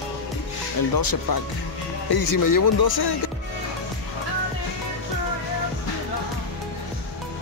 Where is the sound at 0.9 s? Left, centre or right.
Left.